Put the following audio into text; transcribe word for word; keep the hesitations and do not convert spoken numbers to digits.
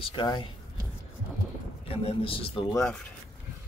This guy, and then this is the left.